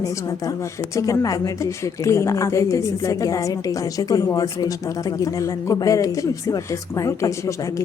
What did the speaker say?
వేసిన తర్వాత chicken marinate చేసి క్లీన్ అదైతే దీంట్లో అయితే డైరెక్ట్ వేసేసి కొన్ని వాటర్ వేసిన తర్వాత గిన్నెలన్నీ కొబ్బరి అయితే మిక్సీ పట్టేసుకున్నాను. బయట వేసేసిన.